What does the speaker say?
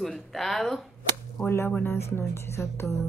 Resultado. Hola, buenas noches a todos.